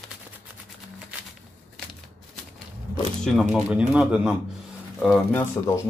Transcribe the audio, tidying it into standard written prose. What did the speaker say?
Сильно много не надо, нам мясо должно.